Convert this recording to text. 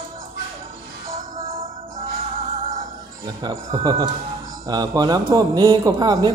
นะครับ พอน้ำท่วมนี้ก็ภาพนี้